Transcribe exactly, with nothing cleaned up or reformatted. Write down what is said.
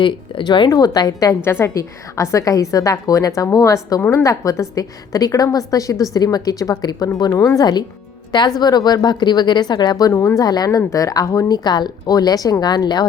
Joint होत आहेत त्यांच्यासाठी असं काहीसं दाखवण्याचा मोह असतो म्हणून दाखवत असते. तर इकडं मस्त अशी दुसरी मकीची भाकरी पण बनवून झाली. त्याचबरोबर भाकरी वगैरे सगळ्या बनवून झाल्यानंतर आहोंनी काल ओल्या शेंगा आणल्या.